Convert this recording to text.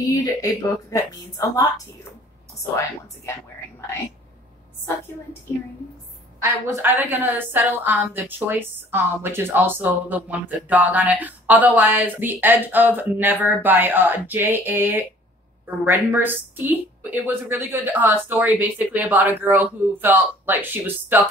Read a book that means a lot to you. Also, I am once again wearing my succulent earrings. I was either gonna settle on The Choice, which is also the one with the dog on it. Otherwise, The Edge of Never by J.A. Redmerski. It was a really good story, basically about a girl who felt like she was stuck.